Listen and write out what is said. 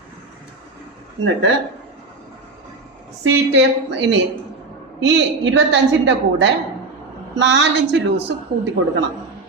എന്നിട്ട് സീറ്റ് ഇനി ഈ 25-ന്റെ കൂടെ 4 ഇഞ്ച് ലൂസ് കൂട്ടി കൊടുക്കണം.